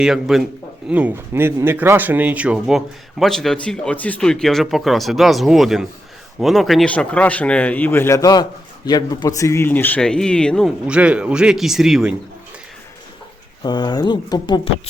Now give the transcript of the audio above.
Якби, ну, не крашене нічого. Бо, бачите, оці стойки я вже покрасив, да, згоден. Воно, звісно, крашене і виглядає якби поцивільніше, і, ну, вже якийсь рівень. Ну, по